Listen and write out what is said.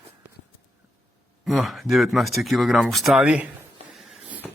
No, 19 kg stali.